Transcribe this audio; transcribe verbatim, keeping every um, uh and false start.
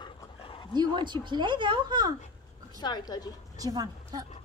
You want to play though, huh? Sorry, Koji. Giovanni, look.